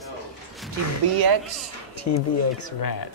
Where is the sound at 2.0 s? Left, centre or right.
Left.